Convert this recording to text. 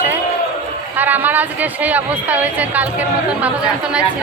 আর আমার আজকে সেই অবস্থা হয়েছে, কালকের মতন মাথা যন্ত্রণায়।